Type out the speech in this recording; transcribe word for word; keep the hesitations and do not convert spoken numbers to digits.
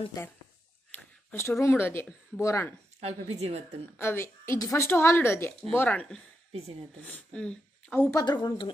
ಅಂತೆ first room ಇಡೋದೆ boron. ಅಲ್ಪ pigeon ಬತ್ತನು. ಅವೇ ಇಜ್ಜಿ, ಫಸ್ಟ್ ಹಾಲ್ ಇಡೋದೆ ಬೋರಾನ್. ಪಿಜಿನ್ ಬತ್ತನು. ಹ್ಞೂ, ಅವು ಉಪದ್ರ ಕೊಂತು.